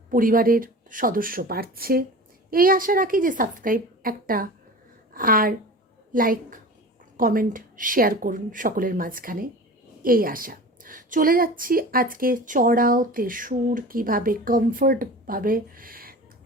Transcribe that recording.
পরিবারের সদস্য বাড়ছে। এই আশা রাখি যে সাবস্ক্রাইব একটা আর like, comment, share করুন সকলের মাঝখানে, এই আশা। চলে যাচ্ছি আজকে চড়াও তেসুর কীভাবে কমফোর্টভাবে।